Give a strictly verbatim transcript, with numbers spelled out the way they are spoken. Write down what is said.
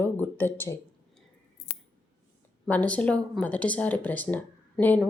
గుర్తొచ్చాయి. మనసులో మొదటిసారి ప్రశ్న. నేను.